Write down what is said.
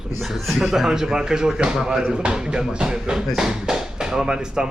İstatistik. Daha önce bankacılık yaptım, ayrıldım. Şimdi kendi işimi yapıyorum. Ne şimdi? Ama ben İstanbul.